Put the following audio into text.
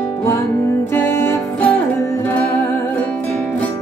Wonderful love.